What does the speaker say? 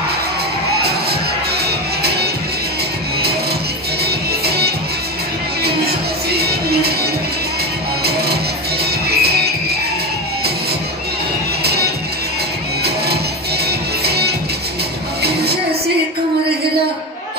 जैसे कमर हिला।